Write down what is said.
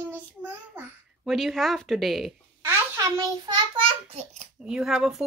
What do you have today? I have my full breakfast. You have a full